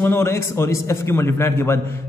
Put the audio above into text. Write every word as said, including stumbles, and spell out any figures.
One over x और इस F के मल्टीप्लाइड के बाद।